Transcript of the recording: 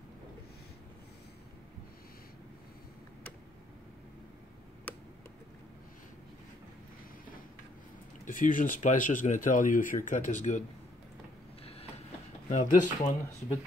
The Fusion Splicer is going to tell you if your cut is good. Now this one is a bit